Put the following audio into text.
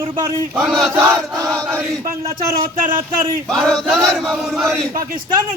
বাড়ি। বাংলা ছাড় তাড়াতাড়ি। বাংলা ছাড়ো তাড়াতাড়ি। ভারত তাদের মামুর বাড়ি। পাকিস্তান।